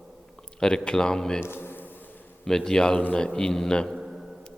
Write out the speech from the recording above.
Reklamy medialne, inne.